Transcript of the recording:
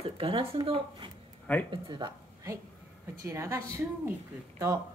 ガラスの器、はい、こちらが春菊と。